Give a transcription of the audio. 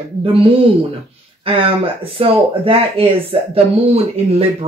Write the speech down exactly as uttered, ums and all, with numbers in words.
The moon. Um, so that is the moon in Libra.